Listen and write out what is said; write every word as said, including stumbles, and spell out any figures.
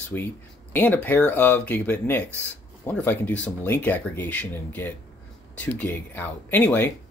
Suite and a pair of gigabit N I Cs. I wonder if I can do some link aggregation and get two gig out. Anyway,